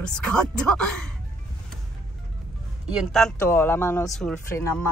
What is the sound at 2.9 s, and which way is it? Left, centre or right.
Speech, centre.